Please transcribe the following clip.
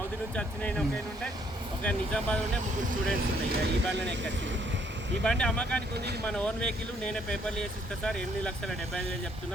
Saudi నుంచి వచ్చిన ఒక ఉంటే, ఒక నిజామాబాద్ ఉండే, ముగ్గురు స్టూడెంట్స్ ఉండే. ఇక ఈ బండిలోనే ఎక్కొచ్చింది. ఈ బండి అమ్మకానికి ఉంది. ఇది మన ఓన్ వెహికల్. నేనే పేపర్లు చేసి ఇస్తా సార్. 8,75,000 చెప్తున్నా.